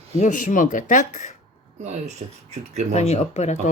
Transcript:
Już mogę, tak? No jeszcze ciutkę Panie może. operatorze.